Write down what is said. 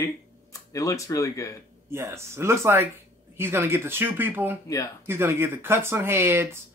It looks really good. Yes. It looks like he's going to get to shoot people. Yeah. He's going to get to cut some heads.